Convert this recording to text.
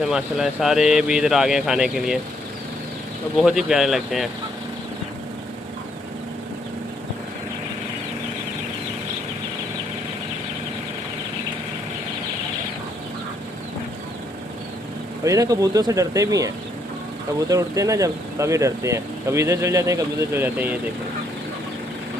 माशाल्लाह सारे भी इधर आ गए हैं खाने के लिए, तो बहुत ही प्यारे लगते हैं। और ये ना कबूतरों से डरते भी हैं, कबूतर उड़ते हैं ना जब तभी डरते हैं, कभी इधर चल जाते हैं कभी उधर चल जाते हैं। ये देखो।